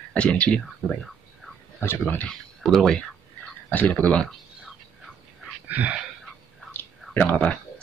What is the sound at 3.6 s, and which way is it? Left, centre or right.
Speech, left.